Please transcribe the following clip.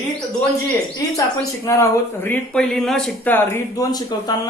रीत 2 जी आहे तीच आपण शिकणार आहोत. रीत पहिली न शिकता रीत 2 शिकवताना.